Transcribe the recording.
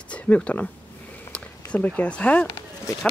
Mot honom. Sen brukar jag så här. Byter han.